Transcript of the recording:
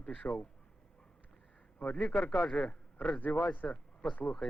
Пішов. От лікар каже: "Роздівайся, послухай".